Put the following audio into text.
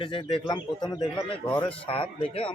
যে দেখলাম, প্রথমে দেখলাম এই ঘরের ছাদ দেখে।